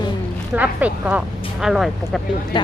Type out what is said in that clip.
ลาบเป็ดก็อร่อยปกติดี